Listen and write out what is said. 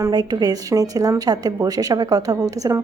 আমরা একটু রেস্ট নিচ্ছিলাম, সাথে বসে সবাই কথা বলতেছিলাম।